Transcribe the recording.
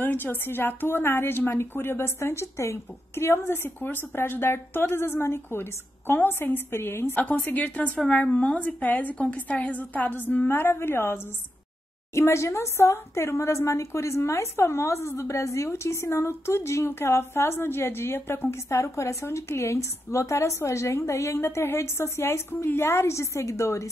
Ou se já atua na área de manicure há bastante tempo. Criamos esse curso para ajudar todas as manicures, com ou sem experiência, a conseguir transformar mãos e pés e conquistar resultados maravilhosos. Imagina só ter uma das manicures mais famosas do Brasil te ensinando tudinho que ela faz no dia a dia para conquistar o coração de clientes, lotar a sua agenda e ainda ter redes sociais com milhares de seguidores.